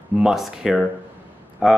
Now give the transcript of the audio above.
musk here.